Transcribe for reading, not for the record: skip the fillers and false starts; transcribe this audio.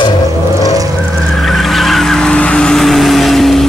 (no speech)